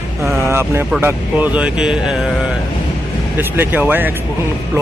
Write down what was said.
अपने प्रोडक्ट को जो है कि डिस्प्ले किया हुआ है एक्सप्लोर।